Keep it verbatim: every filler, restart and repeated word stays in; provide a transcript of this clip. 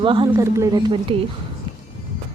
వివాహానికి అర్హులైనటువంటి.